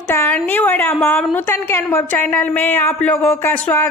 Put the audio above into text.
New era mom नूतन के अनुभव channel में आप लोगों का स्वागत।